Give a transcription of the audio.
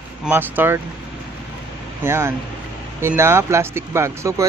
Mustard. Yan. In a plastic bag. So, pwede